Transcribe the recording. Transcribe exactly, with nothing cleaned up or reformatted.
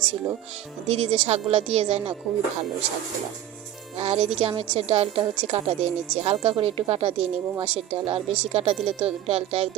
ছিল। দিদি যে শাকগুলা দিয়ে যায় না, খুবই ভালো শাকগুলা। আর এদিকে আমি হচ্ছে ডালটা হচ্ছে কাটা দিয়ে নিচ্ছি, হালকা করে একটু কাটা দিয়ে নিব মাছের ডাল। আর বেশি কাটা দিলে তো ডালটা একদম।